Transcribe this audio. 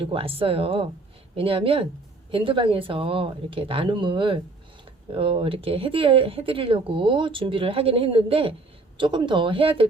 왔어요. 왜냐하면 밴드방에서 이렇게 나눔을 이렇게 해드리려고 준비를 하긴 했는데 조금 더 해야 될.